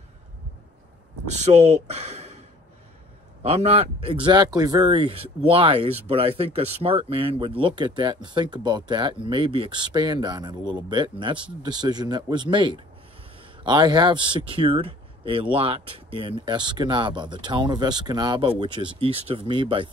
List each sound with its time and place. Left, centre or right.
1.3 s speech: right
3.4 s speech: right